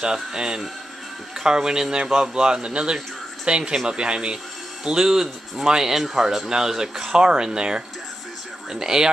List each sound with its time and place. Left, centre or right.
0.0 s a man's voice: centre